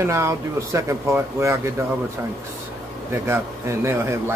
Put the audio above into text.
And I'll do a second part where I get the other tanks that got, and they'll have like